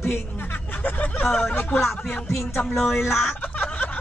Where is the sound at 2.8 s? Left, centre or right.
Centre.